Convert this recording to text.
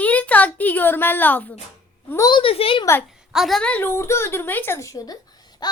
Yeni taktiği görmen lazım. Ne oldu söyleyeyim bak. Adamlar Lord'u öldürmeye çalışıyordu.